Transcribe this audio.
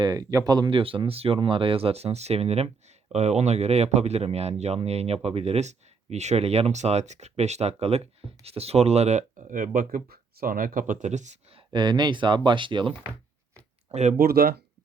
Yapalım diyorsanız yorumlara yazarsanız sevinirim. Ona göre yapabilirim, yani canlı yayın yapabiliriz. Bir şöyle yarım saat 45 dakikalık işte sorulara bakıp sonra kapatırız. Neyse abi, başlayalım. Burada.